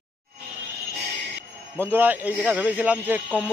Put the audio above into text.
বন্ধুরা, এই জায়গায় ভেবেছিলাম যে কম্বো।